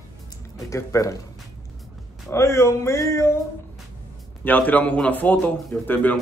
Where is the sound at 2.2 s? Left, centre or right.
Centre.